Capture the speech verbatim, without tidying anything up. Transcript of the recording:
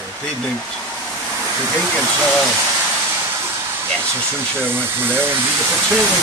Det er nemt. Til gengæld så, ja, så synes jeg, at man kunne lave en lille fortælling.